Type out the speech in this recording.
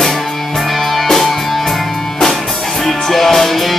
Teacher.